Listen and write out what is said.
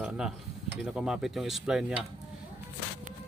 Wala na. Hindi na kumapit yung spline niya.